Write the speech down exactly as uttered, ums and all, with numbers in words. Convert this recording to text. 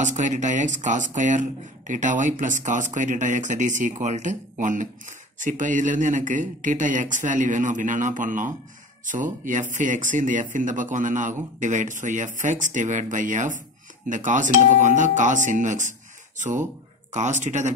Square theta x cos square theta y plus cos square theta x, that is equal to ஒன்று. So இப்போ இதுலேருந்து எனக்கு theta X value வேணும் அப்படின்னா என்ன பண்ணலாம்? So F X, இந்த எஃப் இந்த பக்கம் வந்து என்ன ஆகும்? Divide. So F X divide by F. இந்த காஸ் இந்த பக்கம் வந்தால் cos inverse. So cos theta.